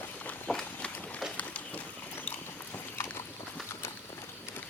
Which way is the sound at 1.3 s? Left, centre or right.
Left.